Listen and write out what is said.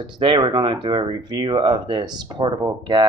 Today we're going to do a review of this portable gas.